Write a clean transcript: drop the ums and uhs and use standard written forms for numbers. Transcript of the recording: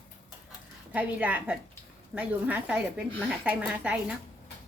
ไทยวิระผัดมาอยู่มหาไซเดี๋ยวเป็นมหาไซมหาไซเนาะ